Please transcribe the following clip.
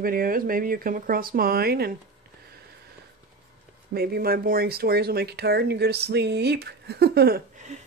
Videos. Maybe you come across mine, and maybe my boring stories will make you tired and you go to sleep.